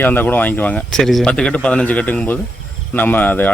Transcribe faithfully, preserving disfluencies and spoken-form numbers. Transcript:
வந்தால் கூட வாங்கிக்குவாங்க. சரி சார். பத்து கட்டு பதினஞ்சு கட்டுங்கும்போது நம்ம அதை.